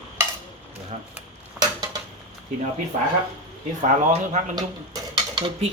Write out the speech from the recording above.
เดี๋ยวครับ ทีนี้เอาปิดฝาครับปิดฝารอให้พักมันยุบ ให้พริก